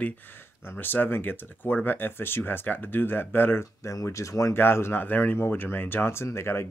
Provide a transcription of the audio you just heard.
Number 7, get to the quarterback. FSU has got to do that better than with just one guy who's not there anymore with Jermaine Johnson. They got to